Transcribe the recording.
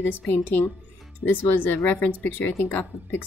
This painting. This was a reference picture, I think, off of